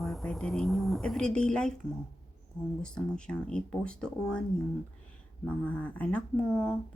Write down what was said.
Or pwede rin yung everyday life mo. Kung gusto mo siyang i-post doon, yung mga anak mo.